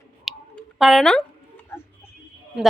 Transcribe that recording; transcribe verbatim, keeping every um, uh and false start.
পারে না?